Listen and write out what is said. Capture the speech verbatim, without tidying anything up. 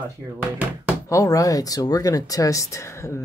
Out here later. All right, so we're gonna test.